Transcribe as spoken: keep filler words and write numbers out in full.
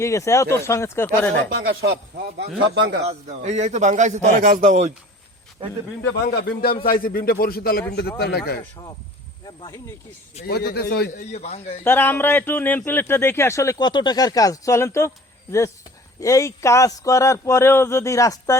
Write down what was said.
গেছে, এও তো সংস্কার করে নাই। সব ভাঙ্গা, সব সব ভাঙ্গা। এই এই তো ভাঙ্গা আছে, তলে গাছ দাও। ওই এই যে বিমটা ভাঙ্গা, বিমটা আমি চাইছি, বিমটা পরিশুদ্ধ হলে বিমটা দিতে না কে? ওই তো দিছে ওই। তারা আমরা একটু নেম প্লেটটা দেখি আসলে কত টাকার কাজ। চলেন তো, যে এই কাজ করার পরেও যদি রাস্তায়।